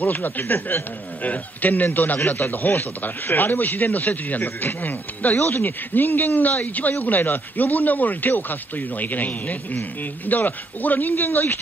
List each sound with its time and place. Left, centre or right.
0.0 s speech: left